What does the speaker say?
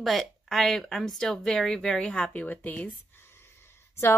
But I'm still very, very happy with these. So